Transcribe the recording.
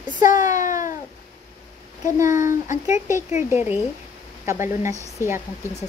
Sa kanang ang caretaker dere, kabalo na siya kung kinsa.